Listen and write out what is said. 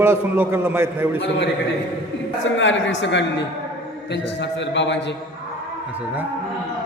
असून लोकांना माहित नाही एवढी बरोबर आहे का नाही? संघ आले, ते संघ आलेले त्यांचे साथीदार बाबांचे. असं ना.